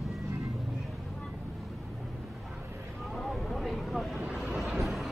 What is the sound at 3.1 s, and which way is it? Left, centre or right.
Vehicle, centre.